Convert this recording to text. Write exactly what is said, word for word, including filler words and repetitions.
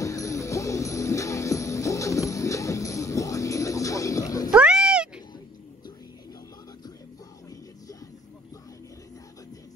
Break!